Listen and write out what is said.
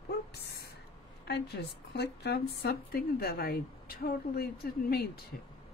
Whoops, I just clicked on something that I totally didn't mean to.